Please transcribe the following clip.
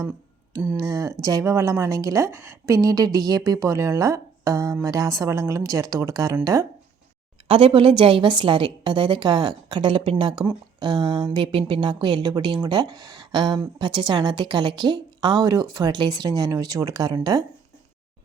ജൈവവളമാണെങ്കിൽ പിന്നീട് DAP പോലെയുള്ള രാസവളങ്ങളും ചേർത്ത് കൊടുക്കാറുണ്ട്. അതേപോലെ ജൈവ സ്ലറി, അതായത് കടലപ്പിണ്ണാക്കും വേപ്പിൻ പിണ്ണാക്കും എല്ലുപൊടിയും കൂടെ പച്ച ചാണകത്തിൽ കലക്കി ആ ഒരു ഫെർട്ടിലൈസർ ഞാൻ ഒഴിച്ചു കൊടുക്കാറുണ്ട്.